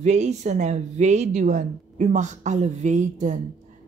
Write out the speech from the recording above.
Wezen en weduwen. U mag alle weten.